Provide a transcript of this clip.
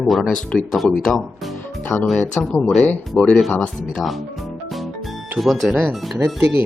몰아낼 수도 있다고 믿어 단오의 창포물에 머리를 감았습니다. 두 번째는 그네뛰기.